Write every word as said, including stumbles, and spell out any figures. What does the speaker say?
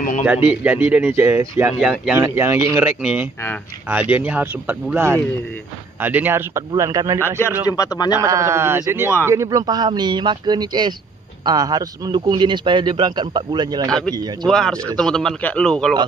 Jadi jadi dia nih C S yang yang yang yang lagi ngerek nih. Nah. Ah, dia nih harus empat bulan. Ini, ini. Ah, dia nih harus empat bulan karena dia masih belum, Tapi harus jumpa temannya macam-macam begini semua. dia Nih, dia nih belum paham nih, maka nih C S. Ah, harus mendukung dia nih supaya dia berangkat empat bulan jalan kaki. Tapi gua harus ketemu teman kayak lu kalau.